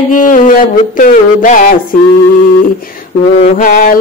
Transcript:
लगी अब तो उदासी, वो हाल।